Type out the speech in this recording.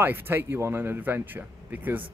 Life take you on an adventure, because